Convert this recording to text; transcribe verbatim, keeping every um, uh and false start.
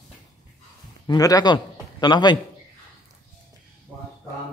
ងឹតហ៎កូនទៅណោះវិញ។